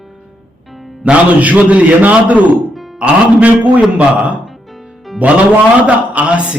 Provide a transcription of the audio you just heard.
ನಾನು ಜೀವನದಲ್ಲಿ ಏನಾದರೂ ಆಗಬೇಕು ಎಂಬ ಬಲವಾದ ಆಸೆ.